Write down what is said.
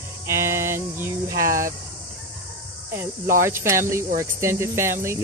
And you have a large family or extended family.